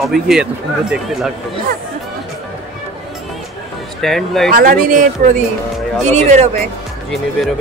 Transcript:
সবই গিয়ে এত সুন্দর দেখতে লাগবে। স্ট্যান্ড লাইট, আলাদিনের প্রদীপ, জিনি বেরোবে, জিনি বেরোবে।